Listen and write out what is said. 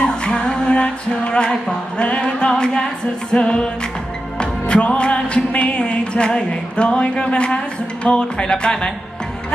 ถามว่ารักเท่าไรบอกเลยว่าตอบยากสุดๆเพราะรักที่มีให้เธอใหญ่โตก็มหาสมุทรใครรับได้ไหม